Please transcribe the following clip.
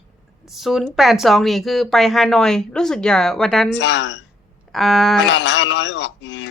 082 นี่คือไปฮานอย รู้สึกจะวันนั้น ใช่ วันนั้นฮานอยออก